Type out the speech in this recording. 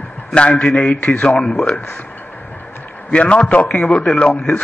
1980s onwards. We are not talking about a long history.